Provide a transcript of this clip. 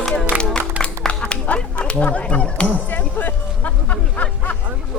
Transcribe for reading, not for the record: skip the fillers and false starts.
고맙다.